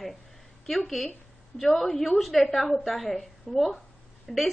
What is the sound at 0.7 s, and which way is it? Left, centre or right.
A woman's voice, centre.